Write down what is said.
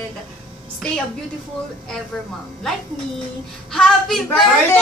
Stay a beautiful ever mom. Like me. Happy birthday!